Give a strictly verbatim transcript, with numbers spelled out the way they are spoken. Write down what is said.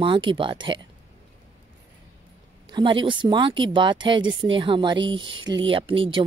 माँ की बात है, हमारी उस माँ की बात है जिसने हमारे लिए अपनी।